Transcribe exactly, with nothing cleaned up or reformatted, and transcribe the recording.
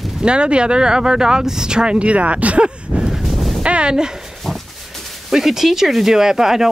None of the other of our dogs try and do that. And we could teach her to do it, but I don't.